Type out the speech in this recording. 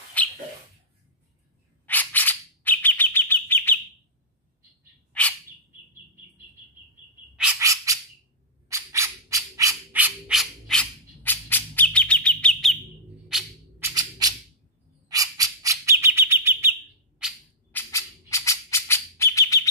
(no speech)